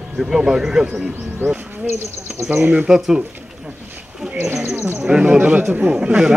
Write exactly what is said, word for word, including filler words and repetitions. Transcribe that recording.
Diploma agriculture. అంతకుముందు ఎంత వచ్చు? రెండు వందలు వచ్చు. అంతేనా?